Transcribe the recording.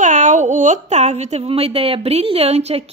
O Otávio teve uma ideia brilhante aqui.